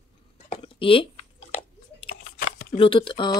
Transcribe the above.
ये ब्लूटूथ।